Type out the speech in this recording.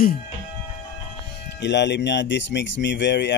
Ilalim niya, "This makes me very